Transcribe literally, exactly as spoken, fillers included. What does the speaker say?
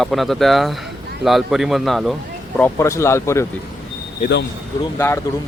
आपण आता त्या लालपरीमधनं आलो. प्रॉपर अशी लालपरी होती, एकदम धुडूम धाड धुडूम.